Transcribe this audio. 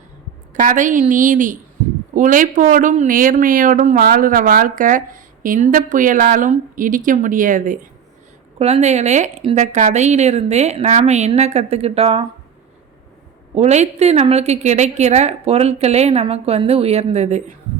கதையின் நீதி: உழைப்போடும் நேர்மையோடும் வாழுற வாழ்க்கை எந்த புயலாலும் இடிக்க முடியாது. குழந்தைகளே, இந்த கதையிலிருந்து நாம் என்ன கற்றுக்கிட்டோம்? உழைத்து நம்மளுக்கு கிடைக்கிற பொருட்களே நமக்கு உயர்ந்தது.